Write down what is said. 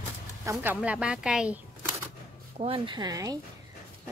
Tổng cộng là 3 cây của anh Hải.